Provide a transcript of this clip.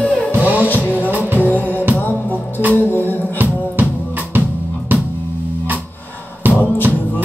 어지럽게 반복되는 하루. 언제부터.